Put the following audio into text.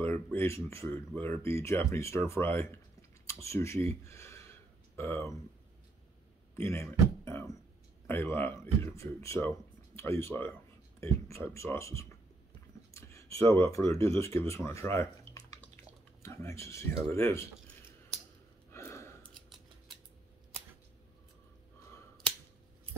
Asian food, whether it be Japanese stir fry, sushi, you name it. I eat a lot of Asian food, so I use a lot of Asian type sauces. So without further ado, let's give this one a try. I'm anxious to see how that is.